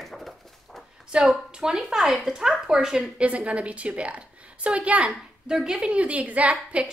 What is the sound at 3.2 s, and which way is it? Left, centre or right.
Speech, right.